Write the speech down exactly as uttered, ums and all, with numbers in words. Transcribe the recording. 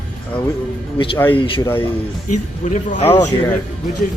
Uh, whi- which eye should I? Either, whatever eye is your Oh, here. Whichever.